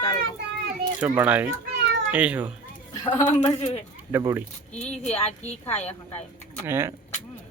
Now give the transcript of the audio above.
શું બનાવી એ શું? ડબુડી. ઘી છે, આ ઘી ખાય કાંઈ. હે.